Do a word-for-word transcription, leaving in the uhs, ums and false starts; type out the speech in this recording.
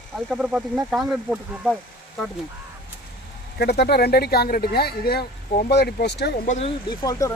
அதுக்கப்புறம் பார்த்தீங்கன்னா காங்கிரீட் போட்டுக்கோங்க, காட்டுங்க. கிட்டத்தட்ட ரெண்டு அடி காங்கிரீட்டுங்க. இதே ஒம்பது அடி போஸ்ட்டு, ஒம்பது அடி டிஃபால்ட்டு.